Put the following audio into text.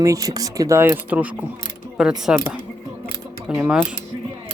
Мітчик скидає стружку перед себе. Понімаєш?